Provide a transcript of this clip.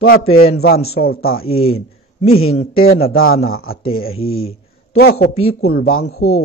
Tua pen vansawltak in mihingte na dana a te ahi. Tua khuapi kulbang khu.